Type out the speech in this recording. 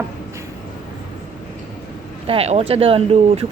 แต่โอ๊ตจะเดินดูทุก